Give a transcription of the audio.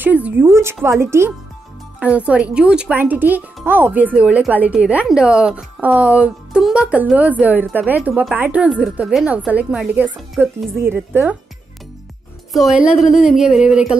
Huge quality, sorry, huge quantity. Obviously ಒಳ್ಳೆ quality ಇದೆ. And ತುಂಬ ಕಲರ್ಸ್ ಇರ್ತವೆ, ತುಂಬ ಪ್ಯಾಟ್ರನ್ಸ್ ಇರ್ತವೆ. ನಾವು ಸೆಲೆಕ್ಟ್ ಮಾಡಲಿಕ್ಕೆ ಸಖತ್ ಈಸಿ ಇರುತ್ತೆ. ಸೊ ಎಲ್ಲದರಲ್ಲೂ ನಿಮಗೆ ಬೇರೆ ಬೇರೆ.